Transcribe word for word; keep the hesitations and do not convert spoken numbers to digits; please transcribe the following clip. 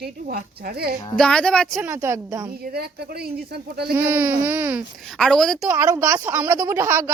একটু বাচ্চা রে। দাঁড়াতে পারছে না তো একদম। নিজেদের একটা করে ইঞ্জেকশন ফোটালে। হুম হুম আর ওদের তো আরো গাছ, আমরা তবু।